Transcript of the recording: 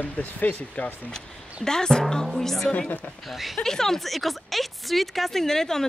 Het is facet casting. Daar is... Oh, oei, sorry. Echt, want ik was echt sweet casting daarnet aan het